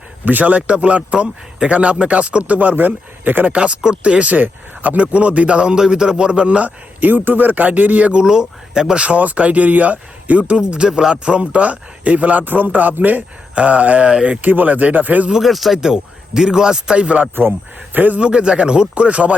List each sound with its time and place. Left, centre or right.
0.3 s speech: right
3.5 s speech: right
5.7 s speech: centre
6.7 s a man's voice: right
8.2 s speech: centre
9.0 s speech: right
10.6 s a man's voice: right
13.6 s speech: right
14.1 s speech: right
14.4 s a man's voice: right
15.3 s speech: centre
16.3 s speech: centre
17.9 s a man's voice: right
18.2 s speech: right